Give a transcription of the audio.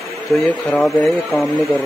तो ये ख़राब है, ये काम नहीं कर रहा।